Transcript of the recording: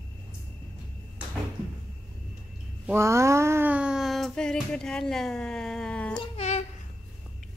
Wow, very good, Hala. Yeah.